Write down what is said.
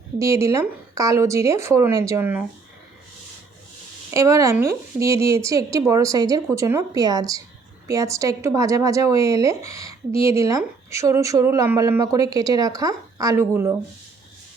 দিয়ে দিলাম কালো জিরে ফোড়নের জন্য। এবার আমি দিয়ে দিয়েছি একটি বড় সাইজের কুচনো পেঁয়াজ। পেঁয়াজটা একটু ভাজা ভাজা হয়ে এলে দিয়ে দিলাম সরু সরু লম্বা লম্বা করে কেটে রাখা আলুগুলো।